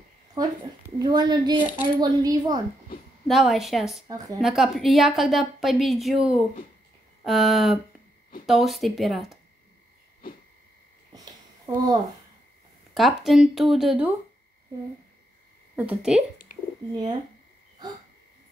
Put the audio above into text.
What do you wanna do a 1v1? Давай, сейчас. Okay. Я когда побежу толстый пират. О. Каптен Тудеду? Это ты? Не.